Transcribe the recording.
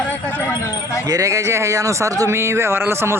गिऱ्हाईकाच्या ह्याच्यानुसार तुम्ही व्यवहाराला समोर.